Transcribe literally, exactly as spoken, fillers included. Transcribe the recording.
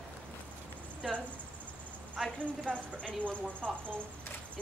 Doug, I couldn't have asked for anyone more thoughtful,